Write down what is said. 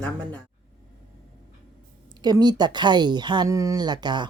น้ำมะนาว ก็มีตะไคร้หั่นแล้วก็